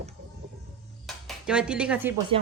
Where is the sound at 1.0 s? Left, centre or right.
Centre.